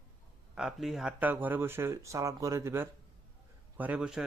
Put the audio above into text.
আপনি হাতটা ঘরে বসে চালান করে দিবেন, ঘরে বসে।